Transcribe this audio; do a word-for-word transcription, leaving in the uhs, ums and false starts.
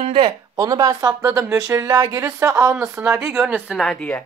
Onu ben sakladım. Nöşeliler gelirse almasınlar diye, görmesinler diye.